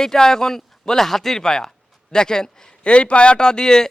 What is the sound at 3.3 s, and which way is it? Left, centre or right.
Speech, left.